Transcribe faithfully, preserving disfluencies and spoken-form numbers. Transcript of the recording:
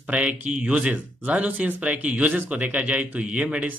Spray की uses. जाइनोसिन spray की uses को देखा जाए तो ये मेडिसिन।